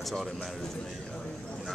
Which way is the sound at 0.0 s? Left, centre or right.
Centre.